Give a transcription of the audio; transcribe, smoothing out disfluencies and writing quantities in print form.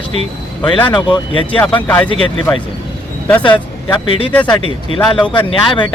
गोष्टी व्हायला नको याची आपण काळजी घेतली पाहिजे. तसंच त्या पीडितेसाठी तिला लवकर न्याय भेटा.